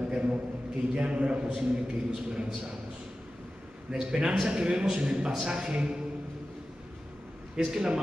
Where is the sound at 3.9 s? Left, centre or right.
Right.